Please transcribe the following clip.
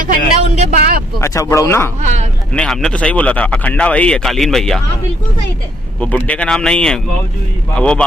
अखंडा उनके बाप। अच्छा बड़ौना। हाँ। नहीं हमने तो सही बोला था, अखंडा वही है कालीन भैया। हाँ, बिल्कुल सही थे। वो बुड्ढे का नाम नहीं है वो।